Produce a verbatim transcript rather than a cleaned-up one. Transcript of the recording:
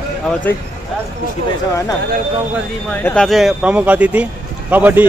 अब चाहिँ निस्किँदैछौँ होइन। यता चाहिँ प्रमुख अतिथि कबड्डी।